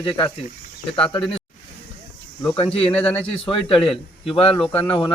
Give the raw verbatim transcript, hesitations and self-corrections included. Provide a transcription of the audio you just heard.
जे काय असतील ते तातडीने लोकांची येण्या जाण्याची सोय टळेल किंवा लोकांना होणार.